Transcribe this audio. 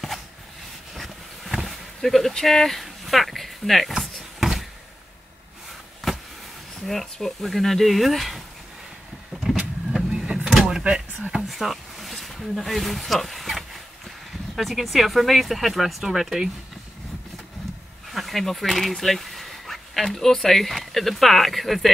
So we've got the chair back next. So that's what we're going to do. Move it forward a bit so I can start just pulling it over the top. As you can see, I've removed the headrest already. That came off really easily. And also at the back of